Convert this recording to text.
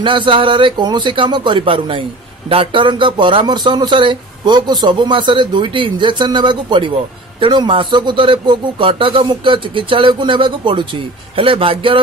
ବିନା ସାହାରାରେ କୌଣସି କାମ କରିପାରୁନାହିଁ। ଡାକ୍ତରଙ୍କ ପରାମର୍ଶ ଅନୁସାରେ ପୁଅକୁ ସବୁ ମାସରେ 2ଟି ଇଞ୍ଜେକ୍ସନ ନେବାକୁ ପଡ଼ିବ। ତେଣୁ ମାସକୁ ଥରେ ପୁଅକୁ କଟକ ମୁଖ୍ୟ ଚିକିତ୍ସାଳୟକୁ ନେବାକୁ ପଡୁଛି। ହେଲେ ଭାଗ୍ୟର।